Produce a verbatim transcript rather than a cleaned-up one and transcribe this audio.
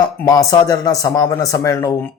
മാസാചരണ സമാപന സമ്മേളനവും.